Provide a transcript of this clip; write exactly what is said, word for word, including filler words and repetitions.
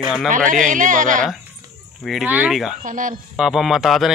అన్నం రెడీ అయింది బగారా వేడి వేడిగా. పాపం మా తాతనే.